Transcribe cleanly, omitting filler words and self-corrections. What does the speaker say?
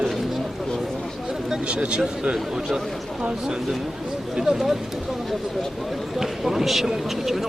İş açık, evet. Ocak söndü mü? Onun işi çekimini.